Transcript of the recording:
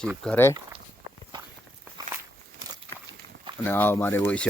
ઘરે. અને આ અમારે હોય છે.